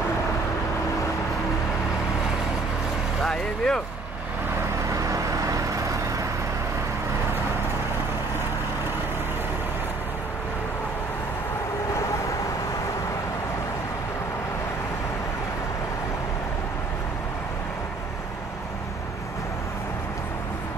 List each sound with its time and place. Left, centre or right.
3.3 s speech: centre
4.9 s vehicle: right